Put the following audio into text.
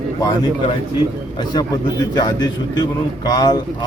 पाहणी करायची, अशा पद्धतीचे आदेश होते. म्हणून काल.